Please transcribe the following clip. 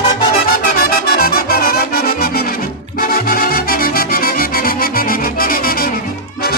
(no speech)